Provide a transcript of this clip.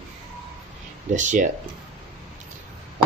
Dah siap.